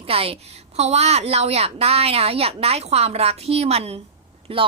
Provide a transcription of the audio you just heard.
ไกล เพราะว่าเราอยากได้นะ อยากได้ความรักที่มัน